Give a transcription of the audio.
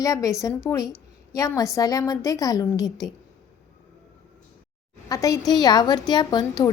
बेसन पोळी या मसाल्यामध्ये घालून घेते. आता इथे यावरती आपण थोडी.